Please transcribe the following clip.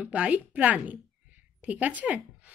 স্তন্যপায়ী প্রাণী। ঠিক আছে?